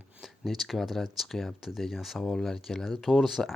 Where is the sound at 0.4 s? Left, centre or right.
Centre.